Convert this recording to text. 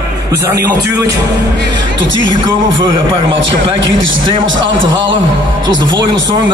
We zijn hier natuurlijk tot hier gekomen voor een paar maatschappijkritische thema's aan te halen. Zoals de volgende song.